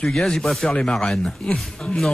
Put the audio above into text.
Portugaises, il préfère les marraines. Non.